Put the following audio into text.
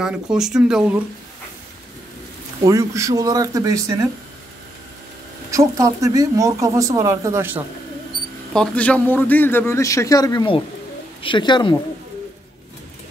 Yani kostüm de olur. Oyun kuşu olarak da beslenir. Çok tatlı bir mor kafası var arkadaşlar. Patlıcan moru değil de böyle şeker bir mor. Şeker mor.